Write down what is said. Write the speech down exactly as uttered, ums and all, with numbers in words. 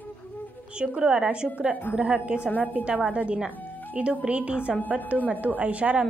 ಶುಕ್ರವಾರ ಶುಕ್ರ ಗ್ರಹಕ್ಕೆ ಸಮರ್ಪಿತವಾದ ದಿನ. ಇದು ಪ್ರೀತಿ, ಸಂಪತ್ತು ಮತ್ತು ಐಷಾರಾಮಿ.